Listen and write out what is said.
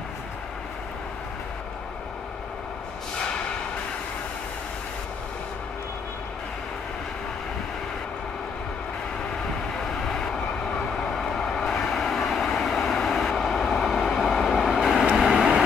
(no speech)